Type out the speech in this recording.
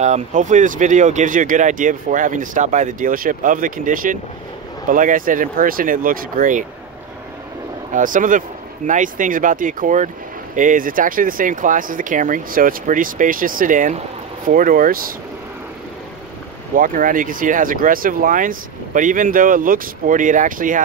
Hopefully this video gives you a good idea before having to stop by the dealership of the condition. But like I said, in person, it looks great. Some of the nice things about the Accord is it's actually the same class as the Camry, so it's a pretty spacious sedan, 4 doors. Walking around, you can see it has aggressive lines, but even though it looks sporty, it actually has